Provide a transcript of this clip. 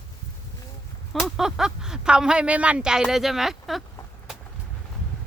ทำให้ไม่มั่นใจเลยใช่ไหม?